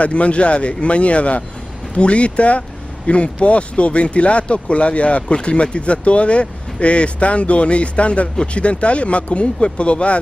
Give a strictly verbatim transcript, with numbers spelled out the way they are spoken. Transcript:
Di mangiare in maniera pulita, in un posto ventilato, con l'aria, col climatizzatore, e stando negli standard occidentali, ma comunque provare.